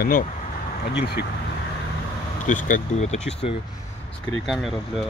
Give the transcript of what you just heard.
Но один фиг. То есть, как бы, это чисто, скорее, камера для